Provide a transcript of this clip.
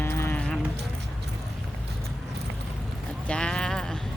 าม จ้า